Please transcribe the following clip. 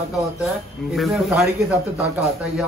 ताका होता है, इसमें साड़ी के हिसाब से ताका आता है। ये।